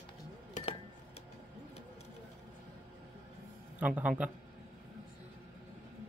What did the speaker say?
Honka honka.